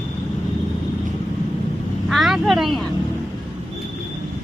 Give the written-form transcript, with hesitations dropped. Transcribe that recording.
આગળ અહીંયા.